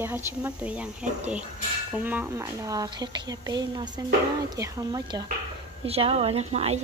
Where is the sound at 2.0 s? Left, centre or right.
Centre.